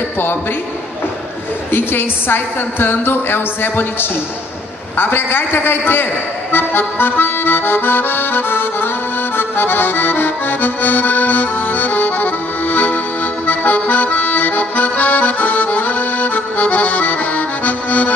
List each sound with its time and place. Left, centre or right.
1.7 s a woman's voice: left
6.5 s accordion: left